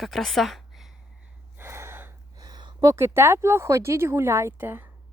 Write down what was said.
Яка краса. Поки тепло, ходіть гуляйте.